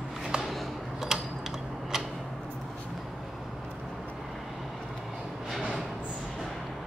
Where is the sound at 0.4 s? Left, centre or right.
Centre.